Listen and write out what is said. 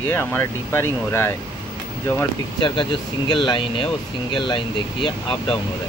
ये हमारा डिपरिंग हो रहा है, जो हमारे पिक्चर का जो सिंगल लाइन है वो सिंगल लाइन देखिए अप डाउन हो रहा है।